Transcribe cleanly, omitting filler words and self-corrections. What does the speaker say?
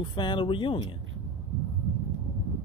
Fan of reunion.